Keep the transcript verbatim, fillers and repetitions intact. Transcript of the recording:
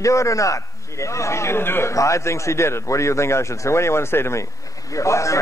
Do it or not? She didn't. She didn't do it. I think she did it. What do you think I should say? What do you want to say to me?